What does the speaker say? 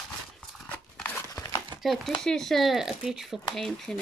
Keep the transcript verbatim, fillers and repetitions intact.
So this is a, a beautiful painting.